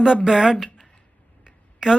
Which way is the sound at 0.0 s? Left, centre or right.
Centre.